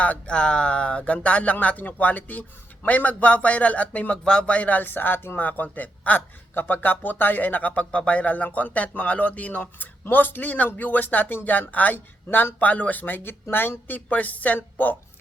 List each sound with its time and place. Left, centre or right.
0.0 s speech: left
4.2 s speech: centre